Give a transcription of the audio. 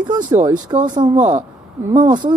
に関しては石川さんは、まあそういう。